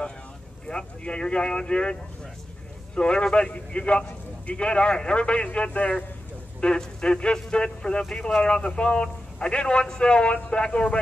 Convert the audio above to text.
Yep, you got your guy on, Jared? Correct. So everybody, you good? All right, everybody's good there. They're just bidding for them people that are on the phone. I did one sale once back over by